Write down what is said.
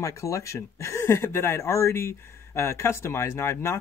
My collection that I had already customized. Now I've knocked